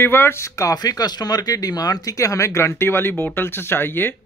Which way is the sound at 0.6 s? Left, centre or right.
Left.